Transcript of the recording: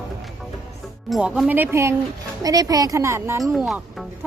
หมวกก็ไม่ได้แพง ไม่ได้แพงขนาดนั้นหมวก